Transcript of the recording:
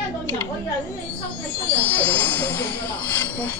一兩日我又你收睇都又真係冇用噶啦。